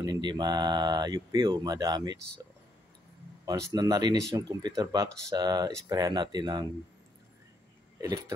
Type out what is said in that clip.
Hindi ma-UP o ma-damage. So, once na narinis yung computer box, sprayan natin ng electric.